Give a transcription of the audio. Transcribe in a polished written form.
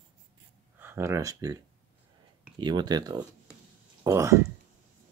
Рашпиль. И вот это вот. О!